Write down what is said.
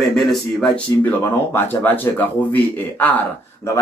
Bemelesi ba chimbilo bano bacha bacheka khu VAR nga.